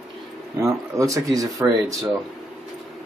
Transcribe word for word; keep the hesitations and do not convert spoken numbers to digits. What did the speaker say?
Well, it looks like he's afraid, so.